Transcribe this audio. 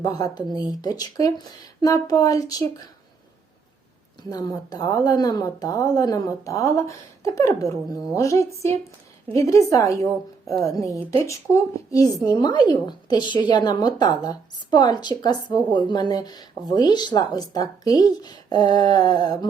Багато ниточки на пальчик. Намотала, намотала, намотала. Тепер беру ножиці, відрізаю ниточку і знімаю те, що я намотала з пальчика свого. І в мене вийшла ось такий.